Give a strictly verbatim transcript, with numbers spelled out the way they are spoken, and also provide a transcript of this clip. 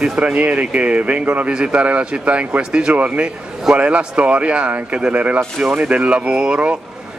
Stranieri che vengono a visitare la città in questi giorni, qual è la storia anche delle relazioni, del lavoro.